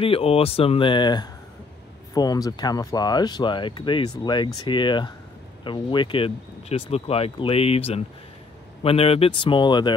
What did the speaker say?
Pretty awesome their forms of camouflage. Like these legs here are wicked, just look like leaves, and when they're a bit smaller they're